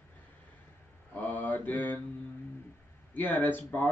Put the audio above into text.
Then, yeah, that's about